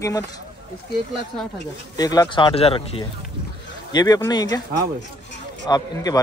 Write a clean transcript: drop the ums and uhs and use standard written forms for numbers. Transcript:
कीमत? इसकी 1,60,000। 1,60,000 रखी है। ये भी अपने ही है क्या? हाँ भाई। आप इनके बारे।